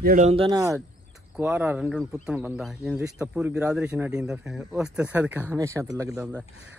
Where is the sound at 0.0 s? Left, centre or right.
Right.